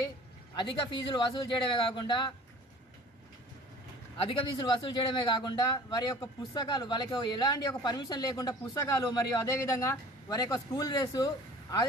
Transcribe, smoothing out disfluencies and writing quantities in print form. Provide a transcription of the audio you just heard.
అధిక ఫీజులు వసూలు చేయడమే కాకుండా వారి యొక్క పుస్తకాలు, వాళ్ళకి ఎలాంటి ఒక పర్మిషన్ లేకుండా పుస్తకాలు మరియు అదేవిధంగా వారి యొక్క స్కూల్ డ్రెస్సు.